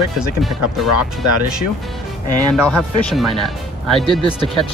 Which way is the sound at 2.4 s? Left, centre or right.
Centre.